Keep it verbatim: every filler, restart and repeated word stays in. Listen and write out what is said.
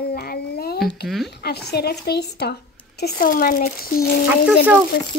Lalek, Mhm. a w środku jest to. Tu są manekiny. A tu są